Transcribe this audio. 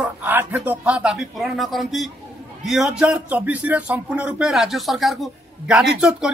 8 ଦଫା ଦାବି ପୂରଣ ନ କରନ୍ତି, 2024ରେ ସମ୍ପୂର୍ଣ୍ଣ ରୂପେ ରାଜ୍ୟ ସରକାରକୁ ଗାଦିଚ୍ୟୁତ।